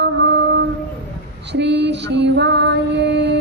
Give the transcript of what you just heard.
श्री शिवाय.